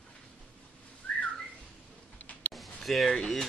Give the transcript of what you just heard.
There is